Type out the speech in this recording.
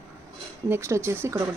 next వచ్చేసి ఇక్కడ ఒక